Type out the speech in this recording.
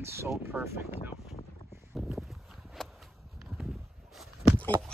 So perfect too.